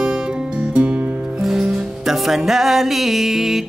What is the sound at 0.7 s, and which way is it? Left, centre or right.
Music, right.